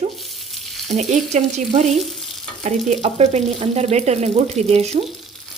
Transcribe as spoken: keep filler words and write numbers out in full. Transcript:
અને એક ચમચી ભરી આ રીતે અપ્પે પેનની અંદર બેટરને ગોઠવી દઈશું.